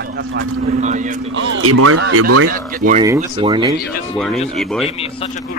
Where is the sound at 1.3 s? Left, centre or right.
Right.